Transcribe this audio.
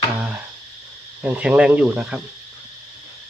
ยังแข็งแรงอยู่นะครับ